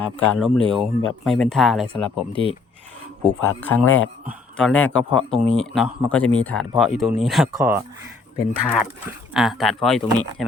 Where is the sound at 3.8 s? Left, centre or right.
Left.